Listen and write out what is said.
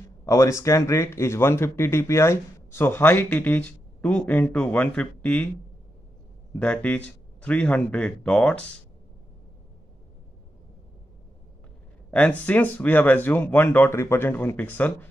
Our scan rate is 150 dpi. So height it is 2 into 150, that is 300 dots. And since we have assumed one dot represent one pixel,